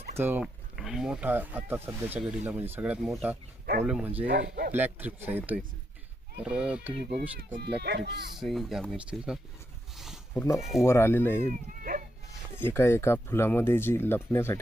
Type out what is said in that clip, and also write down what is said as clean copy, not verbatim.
तर मोठा आता सध्याच्या घडीला म्हणजे सगळ्यात मोठा प्रॉब्लेम म्हणजे ब्लॅक थ्रिप्सचा येतो आहे. तर तुम्ही बघू शकता, ब्लॅक थ्रिप्स या मिरचीचा पूर्ण वर आलेलं आहे. एका एका फुलामध्ये जी लपण्यासाठी.